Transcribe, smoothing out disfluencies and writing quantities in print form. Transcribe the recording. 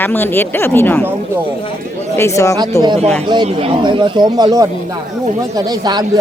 31,000เด้อพี่น้อง สองตัว ได้สองตัวเพิ่นว่า บอกเลยนี่เอาไปผสมมาโลดนี่นะลูกมันก็ได้3 เดือน